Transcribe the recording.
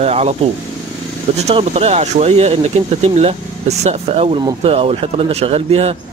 على طول. بتشتغل بطريقة عشوائية انك انت تملى السقف أو المنطقة أو الحيطة اللي انت شغال بيها.